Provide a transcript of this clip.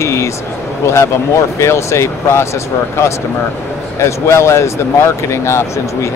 We'll have a more fail-safe process for our customer, as well as the marketing options we